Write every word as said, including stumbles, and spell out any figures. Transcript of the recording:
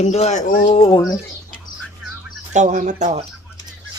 ด้วย โอ้ ต่อมาต่อ